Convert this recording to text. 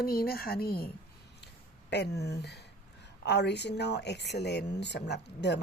นี้นะคะนี่เป็น Original Excellence สำหรับ